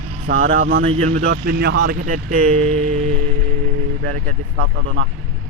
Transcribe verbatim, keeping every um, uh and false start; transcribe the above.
Sare ablanın yirmi dört binliği hareket etti. Bereket istasyonuna.